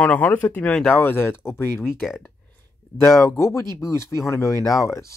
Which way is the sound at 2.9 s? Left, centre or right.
Left.